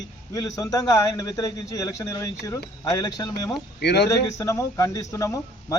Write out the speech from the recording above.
వీళ్ళు సొంతంగా ఆయనను వ్యతిరేకించి ఎలక్షన్ నిర్వహించారు. ఆ ఎలక్షన్ మేము వ్యతిరేకిస్తున్నాము, ఖండిస్తున్నాము.